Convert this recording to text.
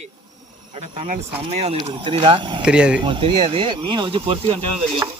அட தணல் செம்மையா வந்துட்டு இருக்கு, தெரியுதா? தெரியாது. உங்களுக்கு தெரியாது, மீனை வச்சு பொறுத்தி வந்துட்டா தெரியும்.